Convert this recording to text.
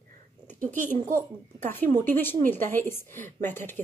क्योंकि इनको काफ़ी मोटिवेशन मिलता है इस मेथड के।